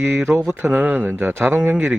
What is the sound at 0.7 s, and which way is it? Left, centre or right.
Speech, right.